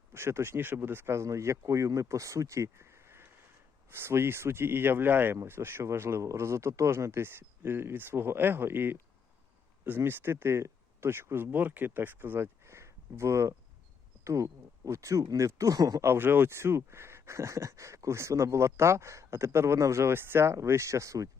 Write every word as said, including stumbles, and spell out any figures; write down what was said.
Ще точніше буде сказано, якою ми по суті в своїй суті і являємось. Ось що важливо, розототожнитись від свого его і змістити точку зборки, так сказати, в ту, оцю, не в ту, а вже оцю. Колись вона була та, а тепер вона вже ось ця вища суть.